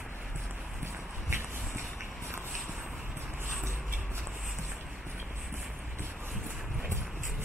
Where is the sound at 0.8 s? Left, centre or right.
Right.